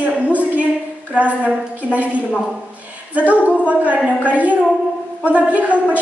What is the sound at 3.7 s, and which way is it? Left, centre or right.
A woman's voice, right.